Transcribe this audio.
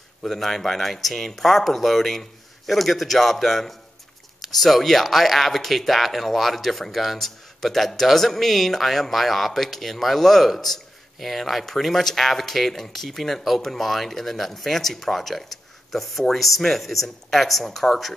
With a 9x19, proper loading, it'll get the job done. So yeah, I advocate that in a lot of different guns, but that doesn't mean I am myopic in my loads. And I pretty much advocate in keeping an open mind in the Nutnfancy project. The 40 Smith is an excellent cartridge.